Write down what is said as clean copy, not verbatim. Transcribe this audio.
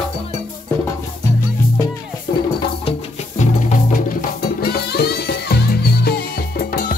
(no speech)